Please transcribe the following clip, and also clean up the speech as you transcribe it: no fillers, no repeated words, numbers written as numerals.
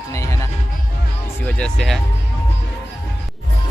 नहीं है ना, इसी वजह से है।